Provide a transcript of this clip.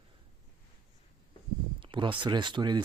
Burası restore edilse.